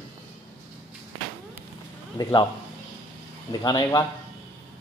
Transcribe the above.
दिखलाओ, दिखाना एक बार।